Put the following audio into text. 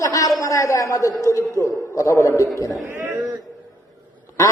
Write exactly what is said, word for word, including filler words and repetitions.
হার মানায় দেয় আমাদের চরিত্র। কথা বলেন ঠিক কিনা?